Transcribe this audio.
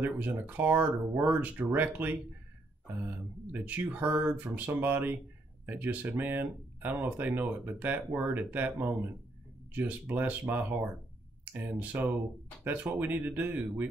It was in a card or words directly that you heard from somebody that just said, man, I don't know if they know it, but that word at that moment just blessed my heart. And so that's what we need to do.